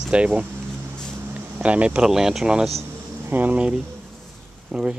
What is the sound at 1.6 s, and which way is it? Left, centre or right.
Speech, right.